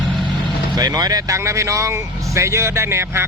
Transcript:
ใส่น้อยได้ตังค์นะพี่น้อง ใส่เยอะได้แหนบหัก